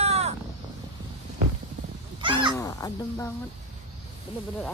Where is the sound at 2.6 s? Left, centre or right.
Centre.